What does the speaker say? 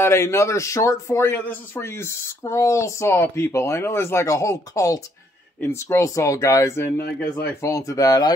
Got another short for you. This is for you Scrollsaw people. I know there's like a whole cult in Scrollsaw guys, and I guess I fall into that.